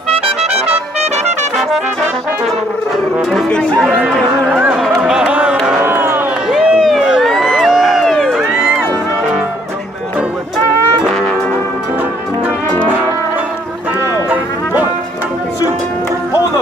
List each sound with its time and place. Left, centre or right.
3.4 s speech: centre
3.8 s chatter: centre
5.0 s music: centre
5.8 s a sound: right
6.5 s a sound: centre
6.9 s crowd: centre
14.3 s music: right